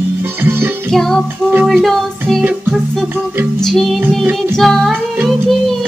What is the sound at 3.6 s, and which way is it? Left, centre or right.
Music, centre.